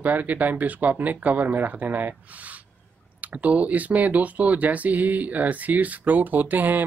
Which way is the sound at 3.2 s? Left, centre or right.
Right.